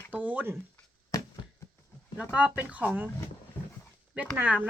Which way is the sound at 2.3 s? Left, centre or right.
Right.